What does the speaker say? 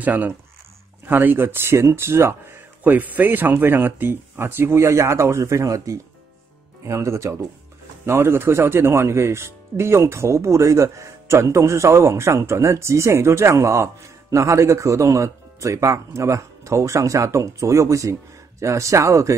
下呢，它的一个前肢啊会非常非常的低啊，几乎要压到是非常的低。你看这个角度，然后这个特效键的话，你可以利用头部的一个转动是稍微往上转，但极限也就这样了啊。那它的一个可动呢，嘴巴，好吧，头上下动，左右不行，下颚可以。